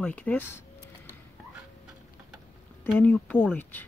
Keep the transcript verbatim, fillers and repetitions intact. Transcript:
Like this. Then you pull it.